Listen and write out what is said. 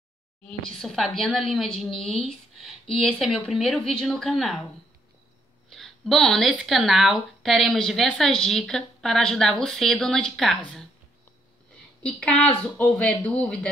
Gente, sou Fabiana Lima Diniz e esse é meu primeiro vídeo no canal. Bom, nesse canal teremos diversas dicas para ajudar você, dona de casa. E caso houver dúvida,